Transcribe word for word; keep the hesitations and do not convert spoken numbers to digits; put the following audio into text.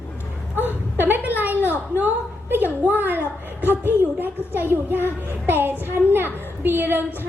อ๋อแต่ไม่เป็นไรหรอกเนาะก็อย่างว่าหรอกครับที่อยู่ได้ก็จะอยู่ยาก แต่ฉันน่ะบีเริงชัย